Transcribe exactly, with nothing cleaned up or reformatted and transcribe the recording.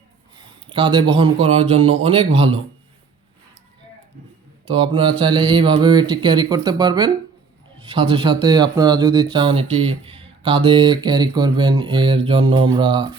কাঁধে বহন করার জন্য অনেক ভালো। তো আপনারা চাইলে এইভাবেও এটি ক্যারি করতে পারবেন। সাথে সাথে আপনারা যদি চান এটি কাঁধে ক্যারি করবেন, এর জন্য আমরা।